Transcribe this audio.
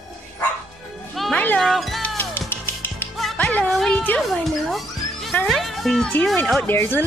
Milo! Milo, what are you doing, Milo? Huh? What are you doing? Oh, there's little.